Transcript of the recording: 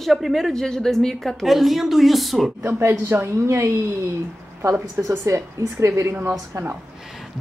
Hoje é o primeiro dia de 2014. É lindo isso! Então pede joinha e fala para as pessoas se inscreverem no nosso canal.